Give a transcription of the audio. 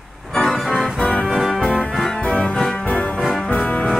(no speech)